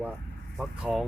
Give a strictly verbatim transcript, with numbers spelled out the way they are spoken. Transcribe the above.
ว่าฟักทอง